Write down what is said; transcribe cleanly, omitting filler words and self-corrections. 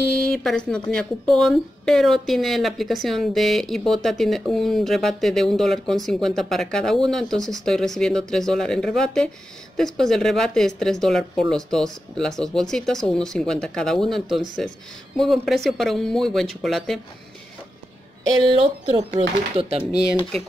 Y parece que no tenía cupón, pero tiene la aplicación de Ibotta, tiene un rebate de $1.50 para cada uno. Entonces estoy recibiendo $3 en rebate. Después del rebate es $3 por las dos bolsitas o $1.50 cada uno. Entonces, muy buen precio para un muy buen chocolate. El otro producto también que